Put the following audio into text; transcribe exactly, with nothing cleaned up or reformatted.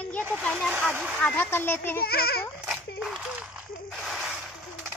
तो पहले हम आधा कर लेते हैं सेव को।